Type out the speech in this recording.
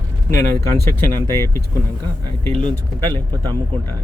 నేను అది కన్స్ట్రక్షన్ అంతా చేయించుకున్నాక అయితే ఇల్లు ఉంచుకుంటా, లేకపోతే అమ్ముకుంటా.